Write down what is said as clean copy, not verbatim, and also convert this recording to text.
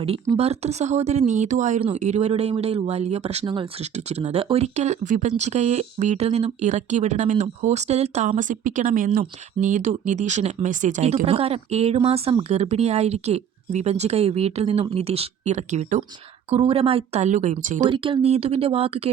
ഭർതൃ സഹോദരി നീതു ആയിരുന്നു ഇരുവരുടെയും ഇടയിൽ വലിയ പ്രശ്നങ്ങൾ സൃഷ്ടിച്ചിരുന്നത്. ഒരിക്കൽ വിപഞ്ചികയെ വീട്ടിൽ നിന്നും ഇറക്കി വിടണമെന്നും ഹോസ്റ്റലിൽ താമസിപ്പിക്കണമെന്നും നീതു നിതീഷിന് മെസ്സേജ് അയക്കുന്നു. ഇതുപ്രകാരം 7 മാസം ഗർഭിണിയായിരിക്കെ വിപഞ്ചികയെ വീട്ടിൽ നിന്നും നിതീഷ് ഇറക്കിവിട്ടു. ക്രൂരമായി തല്ലുകയും ചെയ്തു. ഒരിക്കൽ നീതുവിന്റെ വാക്ക്.